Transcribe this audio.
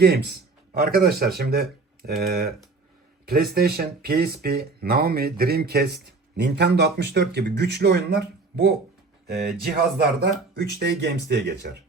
Games. Arkadaşlar şimdi PlayStation, PSP, Naomi, Dreamcast, Nintendo 64 gibi güçlü oyunlar bu cihazlarda 3D Games diye geçer.